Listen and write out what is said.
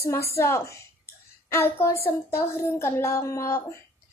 ស្មោះសរ ឲ្យកូនសុំទោសរឿងកន្លងមក។